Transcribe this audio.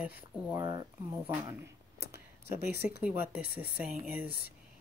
Or move on. So basically what this is saying is